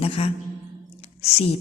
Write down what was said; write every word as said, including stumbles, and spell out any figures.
นะคะ สี่